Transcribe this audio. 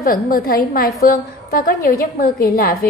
Vẫn mơ thấy Mai Phương và có nhiều giấc mơ kỳ lạ về.